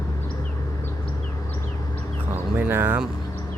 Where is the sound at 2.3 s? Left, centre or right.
Right.